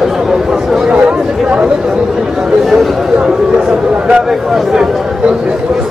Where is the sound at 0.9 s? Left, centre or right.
Right.